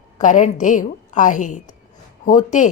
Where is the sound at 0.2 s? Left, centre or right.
Left.